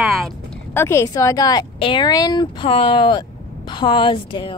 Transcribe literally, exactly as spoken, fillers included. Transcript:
Okay, so I got Aaron Pa Posdale.